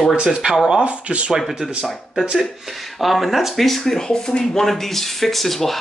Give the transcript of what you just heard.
Where it says power off, just swipe it to the side. That's it. And that's basically it. Hopefully one of these fixes will